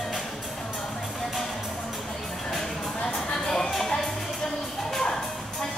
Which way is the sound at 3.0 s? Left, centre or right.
Left.